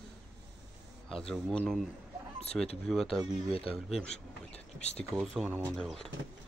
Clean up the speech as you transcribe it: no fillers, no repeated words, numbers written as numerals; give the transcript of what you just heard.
Азыр мунун свети күйүп атабы, күйбөй атабы, билбейм, ушул болбойт. Биздики болсо мына мондай болду.